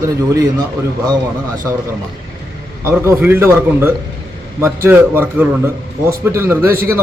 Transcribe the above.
ജോലി ചെയ്യുന്ന ഒരു വിഭാഗമാണ് ആശാവർക്കർമാർ. അവർക്ക് ഫീൽഡ് വർക്കുണ്ട്, മറ്റ് വർക്കുകളുണ്ട്. ഹോസ്പിറ്റൽ നിർദ്ദേശിക്കുന്ന.